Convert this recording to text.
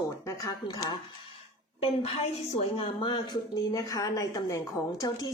ดนะคะคุณคะ เป็นไพ่ที่สวยงามมากชุดนี้นะคะ ในตำแหน่งของเจ้าที่